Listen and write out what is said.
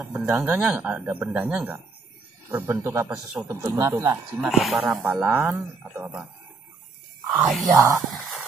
Bendanya ada bendanya enggak? Berbentuk apa sesuatu berbentuk Jimat lah, jimat. Apa rapalan atau apa? Aya.